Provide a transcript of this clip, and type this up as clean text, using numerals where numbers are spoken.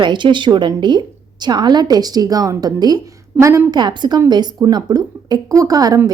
Try చేసి చూడండి, చాలా టేస్టీగా ఉంటుంది. మనం క్యాప్సికమ్ వేసుకున్నప్పుడు ఎక్కువ కారం.